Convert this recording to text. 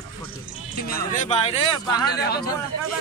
रे भाई रे बाहर।